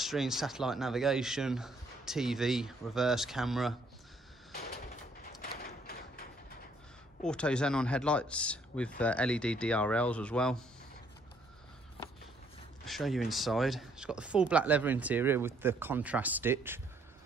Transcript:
Screen satellite navigation, TV, reverse camera, auto xenon headlights with LED DRLs as well. I'll show you inside. It's got the full black leather interior with the contrast stitch.